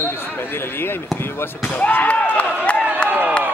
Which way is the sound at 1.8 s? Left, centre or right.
Left.